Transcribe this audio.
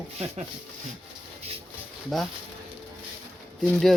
বা তিনটে।